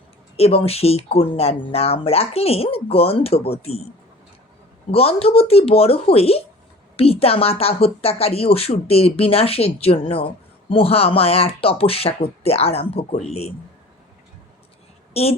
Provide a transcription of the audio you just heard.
এবং সেই কন্যার নাম রাখলেন গন্ধবতী। গন্ধবতী বড় হয়ে পিতা মাতা হত্যাকারী অসুরদের বিনাশের জন্য মহামায়ার তপস্যা করতে আরম্ভ করলেন।